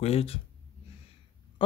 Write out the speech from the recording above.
Wait.